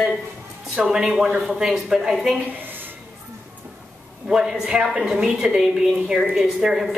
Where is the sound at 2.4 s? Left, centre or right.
Right.